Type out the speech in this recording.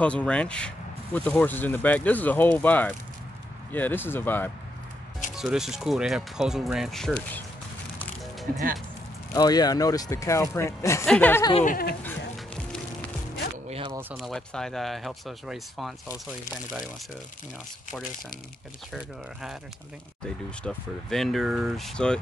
Puzzle Ranch with the horses in the back. This is a whole vibe. Yeah, this is a vibe. So this is cool. They have Puzzle Ranch shirts. And hats. Oh yeah, I noticed the cow print. That's cool. We have also on the website that helps us raise funds also if anybody wants to, you know, support us and get a shirt or a hat or something. They do stuff for the vendors. So